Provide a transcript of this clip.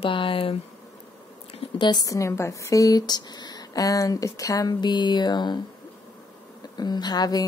By destiny, by fate, and it can be having.